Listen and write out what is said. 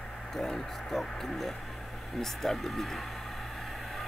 Thanks talking and start the video.